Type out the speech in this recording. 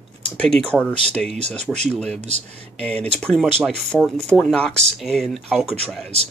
Peggy Carter stays. That's where she lives. And it's pretty much like Fort Knox and Alcatraz.